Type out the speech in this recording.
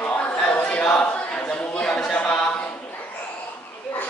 好，来，我问你了，来，再摸摸他的下巴。